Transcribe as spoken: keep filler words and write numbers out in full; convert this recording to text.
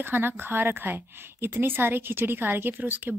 खाना खा रखा है, इतनी सारी खिचड़ी खा रखी है। फिर उसके।